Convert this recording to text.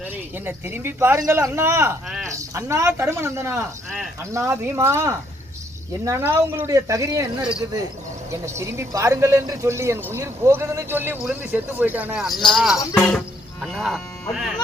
என்ன திரும்பி பாருங்கள் அண்ணா. அண்ணா தருமநந்தனா, அண்ணா பீமா, என்னன்னா உங்களுடைய தகுதியம் என்ன இருக்குது? என்னை திரும்பி பாருங்கள் என்று சொல்லி என் உயிர் போகுதுன்னு சொல்லி உளுந்து செத்து போயிட்டானே அண்ணா. அண்ணா.